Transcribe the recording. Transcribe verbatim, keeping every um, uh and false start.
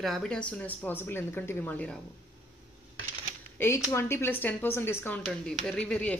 Grab it as soon as possible, ఎందుకంటే ఇవి మళ్ళీ రావు. Eight twenty plus ten percent discount అండి. Very very.